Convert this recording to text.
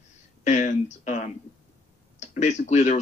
And basically there was